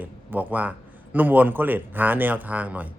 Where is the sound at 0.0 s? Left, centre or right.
Centre.